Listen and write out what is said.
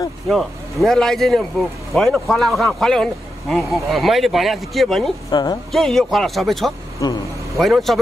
यो मेरो लागि चाहिँ भएन, खोलाको ठाउँ खोल्यो भने मैले भनेको थिएँ के भने के यो खोला सबै छ होइन भने सबै।